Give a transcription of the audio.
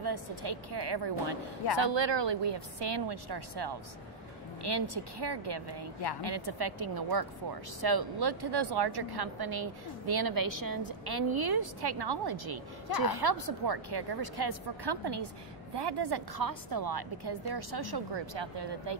Us to take care of everyone. Yeah. So literally we have sandwiched ourselves into caregiving, and it's affecting the workforce. So look to those larger company, the innovations, and use technology to help support caregivers, because for companies, that doesn't cost a lot because there are social groups out there that they